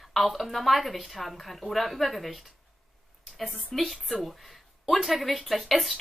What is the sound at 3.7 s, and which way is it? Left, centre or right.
Speech, left.